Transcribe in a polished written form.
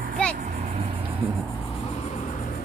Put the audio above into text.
Good.